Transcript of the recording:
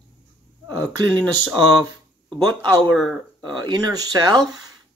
Cleanliness of both our inner self.